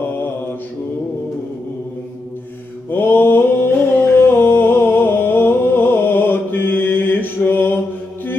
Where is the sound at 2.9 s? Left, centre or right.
Left.